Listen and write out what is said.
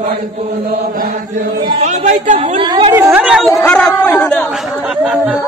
तबै त मन परी हराउ घर पहिना।